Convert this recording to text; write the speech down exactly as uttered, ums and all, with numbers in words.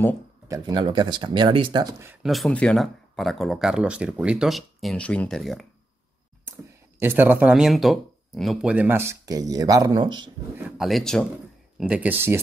Que al final lo que hace es cambiar aristas, nos funciona para colocar los circulitos en su interior. Este razonamiento no puede más que llevarnos al hecho de que si